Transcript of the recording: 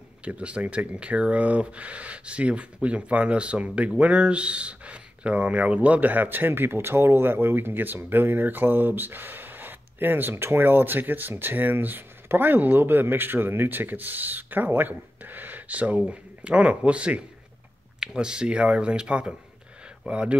Get this thing taken care of. See if we can find us some big winners. So, I mean, I would love to have 10 people total. That way we can get some billionaire clubs and some $20 tickets, some 10s. Probably a little bit of mixture of the new tickets. Kind of like them. So, I don't know. We'll see. Let's see how everything's popping. Well, I do.